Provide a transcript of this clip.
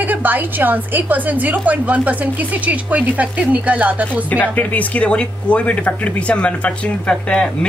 अगर by chance 1%, 0.1% किसी चीज कोई डिफेक्टिव निकल आता तो उसमें डिफेक्टेड पीस की देखो जी, कोई भी डिफेक्टेड पीस है, मैन्युफैक्चरिंग डिफेक्ट है,